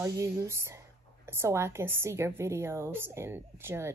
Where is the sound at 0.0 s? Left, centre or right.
Centre.